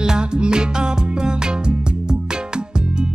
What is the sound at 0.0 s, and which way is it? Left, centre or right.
Music, right.